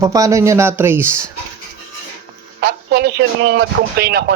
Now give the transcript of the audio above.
Paano nyo na-trace? Actually, sir, nung mag-complain ako.